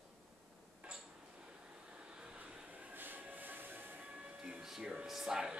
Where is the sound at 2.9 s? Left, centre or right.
Right.